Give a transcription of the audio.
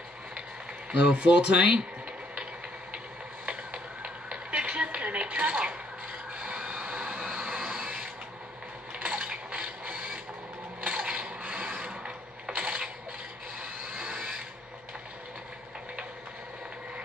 Level 14. They're just gonna make trouble.